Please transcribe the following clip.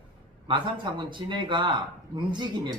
마상창은 지네가 움직이면.